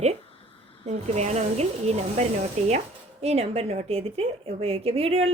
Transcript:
നിങ്ങൾക്ക് വേണമെങ്കിൽ ഈ നമ്പർ നോട്ട് ചെയ്യാം. ഈ നമ്പർ നോട്ട് ചെയ്തിട്ട് ഉപയോഗിക്കുക. വീടുകളിൽ.